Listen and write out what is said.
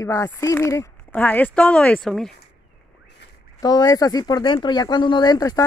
Y va así, miren. O sea, es todo eso, miren. Todo eso así por dentro. Ya cuando uno dentro está.